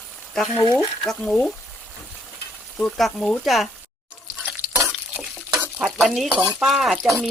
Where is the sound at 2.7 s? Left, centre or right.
Centre.